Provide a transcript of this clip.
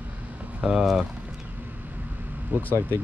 Looks like they